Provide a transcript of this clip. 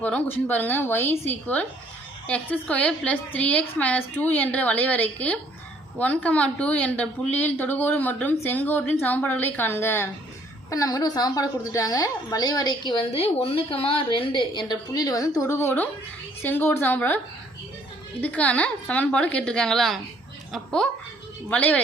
போகிறோம். கொஷின் பாருங்கள். Y is equal x square plus 3x minus 2 என்ற வளைவரைக்கு 1, 2 என்ற புள்ளியில் தொடுகோடு மற்றும் செங்கோட்டின் சமன்பாடுகளை காண்க. இப்போ நமக்கு ஒரு சமன்பாடு கொடுத்துட்டாங்க. வளைவரைக்கு வந்து 1, 2 என்ற புள்ளியில் வந்து தொடுகோடும் செங்கோடு சமன்பாடு, இதுக்கான சமன்பாடு கேட்டிருக்காங்களா? அப்போது வளைவரை.